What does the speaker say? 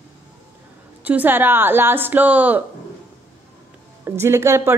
చూసారా, లాస్ట్లో జీలకర్ర పొడి.